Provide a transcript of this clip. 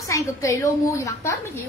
Sang cực kỳ luôn, mua về mặt Tết mấy chị.